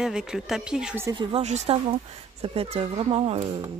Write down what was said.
Avec le tapis que je vous ai fait voir juste avant. Ça peut être vraiment...